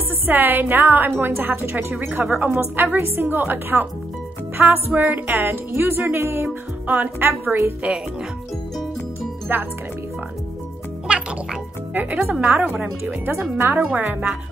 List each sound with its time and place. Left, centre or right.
0.3 s speech: right
9.5 s speech: right
11.1 s music: centre
11.9 s speech: right